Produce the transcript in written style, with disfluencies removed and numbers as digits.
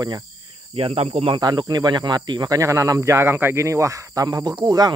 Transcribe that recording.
Dihantam kumbang tanduk ini banyak mati. Makanya karena nanam jarang kayak gini, wah tambah berkurang.